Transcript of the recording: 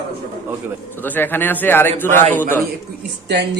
ওকে ভাই, তো দর্শক এখানে আছে আরেক জোড়া কবুতর। মানে একটু স্ট্যান্ডিং।